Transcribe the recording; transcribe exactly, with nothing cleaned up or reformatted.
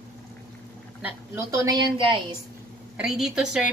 Na, luto na yan guys. Ready to serve.